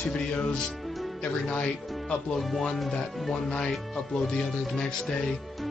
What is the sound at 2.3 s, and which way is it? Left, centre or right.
Speech, centre.